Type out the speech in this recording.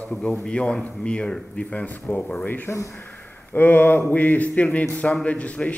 To go beyond mere defense cooperation. We still need some legislation.